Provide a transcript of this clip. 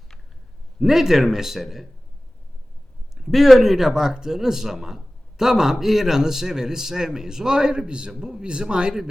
Nedir mesele? Bir yönüyle baktığınız zaman tamam, İran'ı severiz sevmeyiz. O ayrı bizim. Bu bizim ayrı.